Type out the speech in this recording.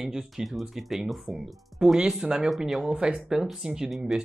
Os títulos que tem no fundo. Por isso, na minha opinião, não faz tanto sentido investir.